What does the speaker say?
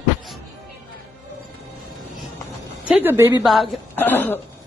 Take the baby bag.